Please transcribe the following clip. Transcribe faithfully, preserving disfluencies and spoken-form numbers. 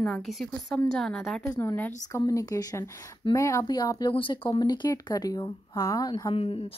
किसी को समझाना, that is known as communication। मैं अभी आप लोगों से कम्युनिकेट कर रही हूँ। हाँ, हम।